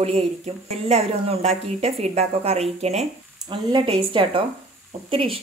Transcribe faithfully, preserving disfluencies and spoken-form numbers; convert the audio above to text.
അടിപൊളിയായിരിക്കും. എല്ലാവരും ഒന്ന് ഉണ്ടാക്കിയിട്ട് ഫീഡ്ബാക്കൊക്കെ അറിയിക്കണേ. നല്ല ടേസ്റ്റാട്ടോ, ഒത്തിരി ഇഷ്ടം.